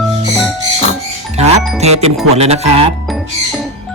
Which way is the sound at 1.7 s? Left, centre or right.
Centre.